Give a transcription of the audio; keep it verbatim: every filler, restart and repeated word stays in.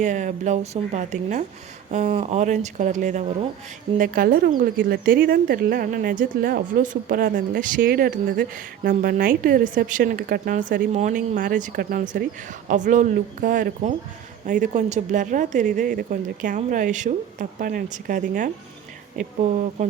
ப்ளவுஸும் பார்த்திங்கன்னா ஆரஞ்சு கலர்லேயே தான் வரும். இந்த கலர் உங்களுக்கு இதில் தெரியுதான்னு தெரில, ஆனால் நிஜத்தில் அவ்வளோ சூப்பராக இருந்ததுங்க. ஷேடாக இருந்தது. நம்ம நைட்டு ரிசப்ஷனுக்கு கட்டினாலும் சரி, மார்னிங் மேரேஜுக்கு கட்டினாலும் சரி, அவ்வளோ லுக்காக இருக்கும். இது கொஞ்சம் பிளர்ராக தெரியுது, இது கொஞ்சம் கேமரா இஷ்யூ, தப்பாக நினச்சிக்காதீங்க. இப்போது கொஞ்சம்.